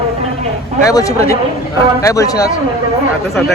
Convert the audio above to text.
काय बोलशील प्रदीप, काय बोलशील आज? आता सध्या.